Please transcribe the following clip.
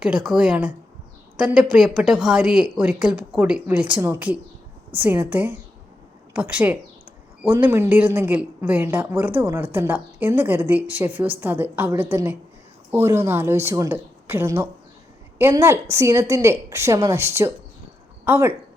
കിടക്കുകയാണ്. തന്റെ പ്രിയപ്പെട്ട ഭാര്യയെ ഒരിക്കൽ കൂടി വിളിച്ചു നോക്കി. സീനത്തെ. പക്ഷേ ഒന്ന് മിണ്ടിയിരുന്നെങ്കിൽ വേണ്ട, വെറുതെ ഉണർത്തണ്ട എന്ന് കരുതി ഷെഫി ഉസ്താദ് അവിടെ തന്നെ ഓരോന്നാലോചിച്ചുകൊണ്ട് കിടന്നു. എന്നാൽ സീനത്തിന്റെ ക്ഷമ നശിച്ചു. അവൾ